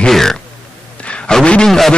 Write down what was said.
Here. Are reading other